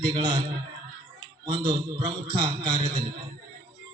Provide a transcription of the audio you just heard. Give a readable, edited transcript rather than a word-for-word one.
ಒಂದು ಪ್ರಮುಖ ಕಾರ್ಯದಲ್ಲಿ.